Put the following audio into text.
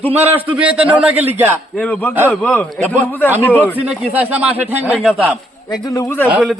তোমার আস তুমি এতে নেও না গেলি গা। আমি বকছি নাকি চাইছিলাম আসে ঠ্যাং ভেঙে গেতাম। একজন বুঝাই কইলে।